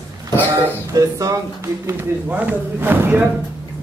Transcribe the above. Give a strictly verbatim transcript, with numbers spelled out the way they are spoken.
Uh, the song, it is this one that we have here.